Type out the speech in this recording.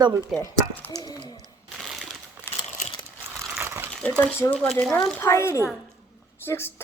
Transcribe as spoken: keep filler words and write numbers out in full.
뜯어볼게. 일단 지금까지는 파이리, 식스.